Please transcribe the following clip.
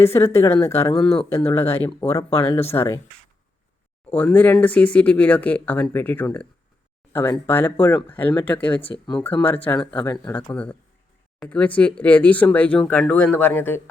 പരിസരത്ത് കിടന്ന് കറങ്ങുന്നു എന്നുള്ള കാര്യം ഉറപ്പാണല്ലോ സാറേ. 1-2 CCTVയിലൊക്കെ അവൻ പെട്ടിട്ടുണ്ട്. അവൻ പലപ്പോഴും ഹെൽമറ്റൊക്കെ വെച്ച് മുഖം മറച്ചാണ് അവൻ നടക്കുന്നത്. ഇടയ്ക്ക് വെച്ച് രതീഷും ബൈജുവും കണ്ടു എന്ന് പറഞ്ഞത്.